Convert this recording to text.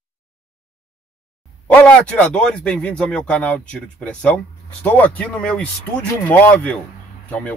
Olá, atiradores, bem-vindos ao meu canal de tiro de pressão. Estou aqui no meu estúdio móvel, que é o meu